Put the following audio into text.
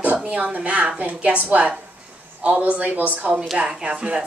Put me on the map, and guess what? All those labels called me back after that.